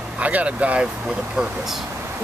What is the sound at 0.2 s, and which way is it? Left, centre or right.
Speech, right.